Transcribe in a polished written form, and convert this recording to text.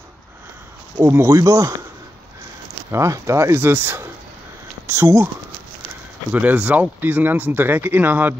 Oben rüber, ja, da ist es zu. Also der saugt diesen ganzen Dreck innerhalb.